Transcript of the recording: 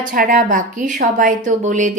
ছাড়া বাকি সবাই তো বলে।